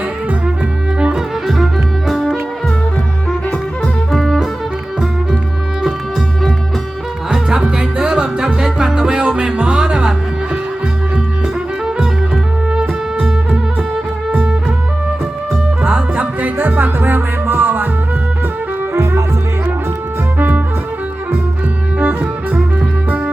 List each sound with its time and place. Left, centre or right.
0.9 s music: centre
1.5 s music: centre
4.1 s music: centre
7.3 s music: centre
13.1 s music: centre
15.8 s music: right
21.9 s music: right